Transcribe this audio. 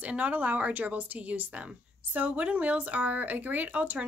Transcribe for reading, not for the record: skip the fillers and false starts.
and not allow our gerbils to use them. So wooden wheels are a great alternative.